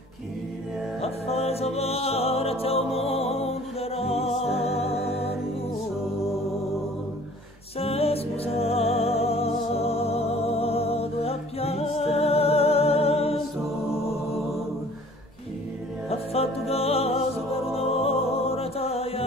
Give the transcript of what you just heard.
À fà a so parte à u mondu terranu, s'hè scusatu è hà piantu, hà fattu casu per una volta à